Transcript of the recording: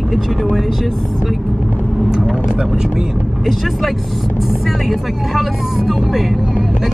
That you're doing. It's just like, I don't understand what you mean. It's just like silly. It's like hella stupid. Like.